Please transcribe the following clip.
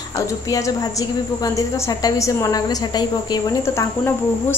ଆଉ ଯେଉଁ ପିଆଜ ଭାଜିକି ବି ପକାନ୍ତି, ତ ସେଟା ବି ସେ ମନା କଲେ, ସେଟା ବି ପକେଇବନି। ତ ତାଙ୍କୁ ନା ବହୁତ।